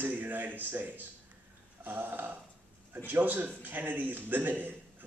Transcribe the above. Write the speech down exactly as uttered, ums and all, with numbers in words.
The United States. Uh, Joseph Kennedy Limited.